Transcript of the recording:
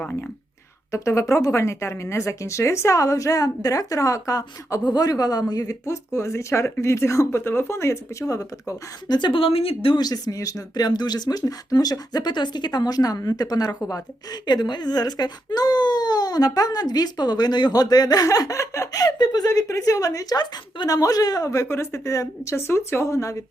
Тобто випробувальний термін не закінчився, але вже директорка обговорювала мою відпустку з HR відділом по телефону, я це почула випадково. Ну, це було мені дуже смішно, прям дуже смішно, тому що запитувала, скільки там можна, ну, типу, нарахувати. Я думаю, зараз кажу, ну, напевно, 2,5 години. Типу, за відпрацьований час вона може використати часу цього на відпустку.